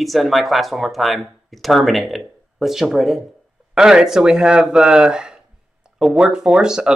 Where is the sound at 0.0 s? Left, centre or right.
Centre.